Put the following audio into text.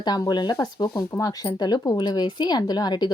తాంబూలంలో పసుపు, కుంకుమ, అక్షంతలు, పువ్వులు వేసి అందులో అరటి.